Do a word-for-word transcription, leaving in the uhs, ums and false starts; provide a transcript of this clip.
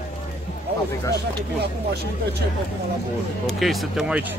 Paprikaș. Bun. Ok, suntem aici.